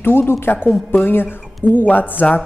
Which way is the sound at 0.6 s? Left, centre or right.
Left.